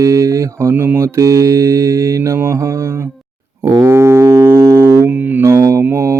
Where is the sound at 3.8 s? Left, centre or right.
Right.